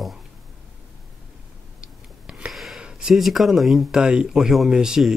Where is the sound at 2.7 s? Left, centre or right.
Centre.